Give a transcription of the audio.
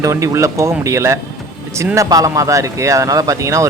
வண்டி உள்ளே போக முடியலை. சின்ன பாலமாக தான் இருக்குது. அதனால் பார்த்தீங்கன்னா ஒரு